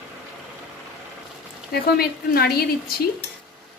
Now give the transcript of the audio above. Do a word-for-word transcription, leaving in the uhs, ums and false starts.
দেখো আমি একটু নাড়িয়ে দিচ্ছি।